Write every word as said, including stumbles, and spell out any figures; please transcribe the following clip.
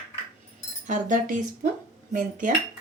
ಅರ್ಧ tea spoon ಮೆಂತ್ಯ.